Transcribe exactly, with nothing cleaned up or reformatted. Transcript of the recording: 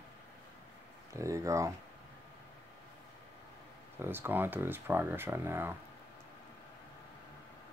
There you go. So it's going through this progress right now.